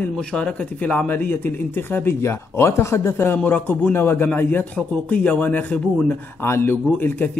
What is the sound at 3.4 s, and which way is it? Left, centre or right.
Speech, left.